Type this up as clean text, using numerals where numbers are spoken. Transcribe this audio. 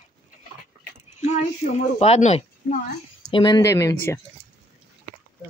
На, еще, Маруся. По одной. На. И мендемимся.